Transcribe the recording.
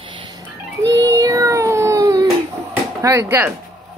All right, go.